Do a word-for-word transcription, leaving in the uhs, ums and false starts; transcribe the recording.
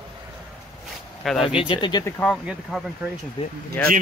Yeah, that oh, get, get the get the car get the Carbon Creations bit. Yeah.